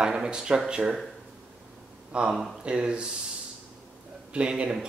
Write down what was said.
Dynamic structure is playing an